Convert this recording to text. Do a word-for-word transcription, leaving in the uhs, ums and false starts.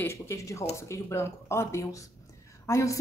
O queijo de roça, o queijo branco. Ó, Deus. Aí eu